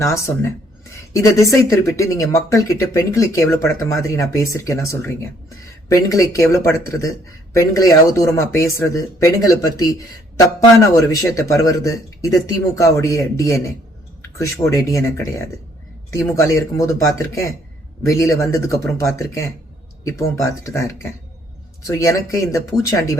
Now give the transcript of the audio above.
நான் சொன்னேன். இதை திசை திருப்பிட்டு நீங்க மக்கள் கிட்ட பெண்களை கேவலப்படுத்த மாதிரி நான் பேசியிருக்கேன் சொல்றீங்க. பெண்களை கேவலப்படுத்துறது, பெண்களை அவதூறமா பேசுறது, பெண்களை பத்தி தப்பான ஒரு விஷயத்தை பரவுறது, இது திமுகவுடைய டிஎன்ஏ, குஷ்புடைய டிஎன்ஏ கிடையாது. திமுக இருக்கும்போது பார்த்திருக்கேன், வெளியில வந்ததுக்கு அப்புறம் பார்த்திருக்கேன், இப்பவும் பார்த்துட்டு தான் இருக்கேன். ஸோ எனக்கு இந்த பூச்சாண்டி.